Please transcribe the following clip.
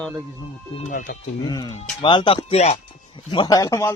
लगेच माल टाकतो मी. माल टाकतोया, मरायला माल.